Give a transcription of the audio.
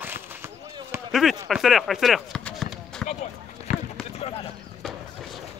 Plus vite, accélère, accélère.